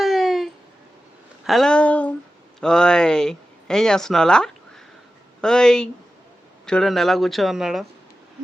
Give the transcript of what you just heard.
Hello, ఓయ్, ఏం చేస్తున్నావులా? ఓయ్, చూడండి ఎలా కూర్చో ఉన్నాడు.